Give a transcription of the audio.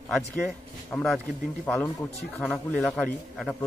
আজকে আমরা আজকের দিনটি পালন করছি খানাকুল এলাকারই একটা।